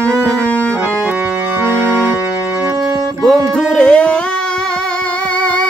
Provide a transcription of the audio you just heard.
বন্ধুরে।